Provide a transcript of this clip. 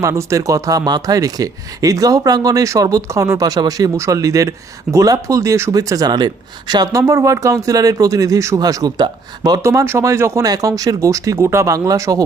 মানুষদের কথা মাথায় রেখে ঈদগাহ প্রাঙ্গণে শরবত খাওয়ানোর পাশাপাশি মুসল্লিদের গোলাপ ফুল দিয়ে শুভেচ্ছা জানালেন 7 নম্বর ওয়ার্ড কাউন্সিলরের প্রতিনিধি সুভাষ গুপ্তা। বর্তমান সময়ে যখন এক অংশের গোষ্ঠী গোটা বাংলা সহ